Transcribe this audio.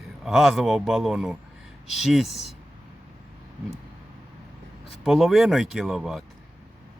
Газового балону 6,5 кВт.